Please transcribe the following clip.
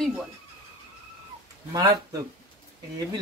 তুই বল। মারাত্মক, হেভি।